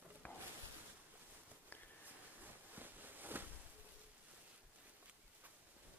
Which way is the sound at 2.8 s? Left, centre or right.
Right.